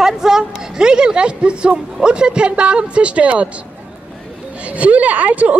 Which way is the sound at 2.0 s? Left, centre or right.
Right.